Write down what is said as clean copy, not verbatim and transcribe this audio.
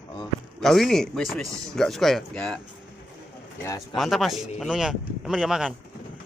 Oh, Tahu ini? Wis wis. Nggak suka ya? Enggak. Ya suka. Mantap, Mas, ini. Menunya. Emang nggak makan?